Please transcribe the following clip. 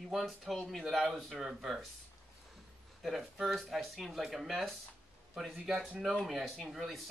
He once told me that I was the reverse. That at first I seemed like a mess, but as he got to know me, I seemed really